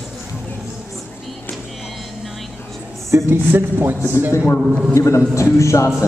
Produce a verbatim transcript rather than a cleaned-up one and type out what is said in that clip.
Six feet and nine inches. fifty-six point seven. Good thing we're giving them two shots.